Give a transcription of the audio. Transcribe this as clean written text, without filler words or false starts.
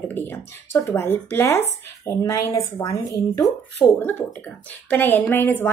கண்டுபிடிக்கிறோம். So 12 plus n minus 1 into 4னு போட்டுக்கலாம். இப்போ நான் என் மைனஸ் 1.